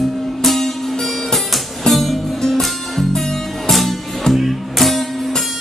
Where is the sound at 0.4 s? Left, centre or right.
Centre.